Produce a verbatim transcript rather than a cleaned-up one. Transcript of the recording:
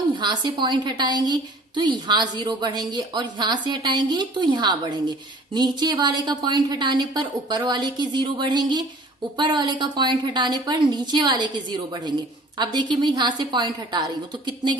यहाँ से पॉइंट हटाएंगे तो यहाँ जीरो बढ़ेंगे और यहाँ से हटाएंगे तो यहाँ बढ़ेंगे। नीचे वाले का पॉइंट हटाने पर ऊपर वाले के जीरो बढ़ेंगे, ऊपर वाले का पॉइंट हटाने पर नीचे वाले के जीरो बढ़ेंगे। अब देखिए मैं यहाँ से पॉइंट हटा रही हूँ तो कितने।